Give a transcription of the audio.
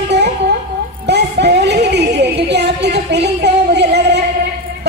को बस बोल ही दीजिए, क्योंकि आपकी जो फीलिंग्स है वो मुझे लग रहा है।